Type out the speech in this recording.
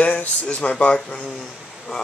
This is my Bachmann.